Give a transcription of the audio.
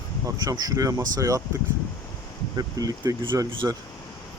Akşam şuraya masayı attık. Hep birlikte güzel güzel.